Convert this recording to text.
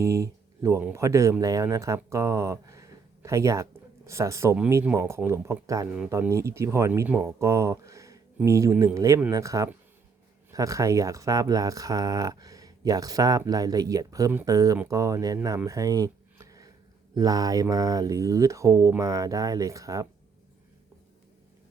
หลวงพ่อเดิมแล้วนะครับ ก็ ถ้าอยากสะสมมีดหมอของหลวงพ่อกัน ตอนนี้อิทธิพรมีดหมอก็ มีอยู่หนึ่งเล่มนะครับ ถ้าใครอยากทราบราคา อยากทราบรายละเอียดเพิ่มเติมก็แนะนำให้ ไลน์มาหรือโทรมาได้เลยครับ